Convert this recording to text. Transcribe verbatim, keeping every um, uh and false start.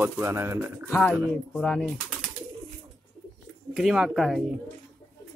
बहुत पुराना। हाँ, ये पुराने क्रीम आग का है ये।